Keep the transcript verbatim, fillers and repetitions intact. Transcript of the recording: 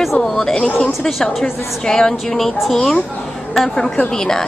Years old, and he came to the shelter as a stray on June eighteenth um, from Covina.